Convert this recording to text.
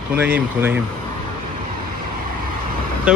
돈의 힘, 돈의 힘. 자,